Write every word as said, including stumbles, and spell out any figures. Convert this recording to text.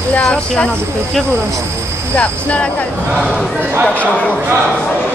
Լավ, Շատ հիանալի, պետք է որ անցնի։ Լավ, շնորհակալություն։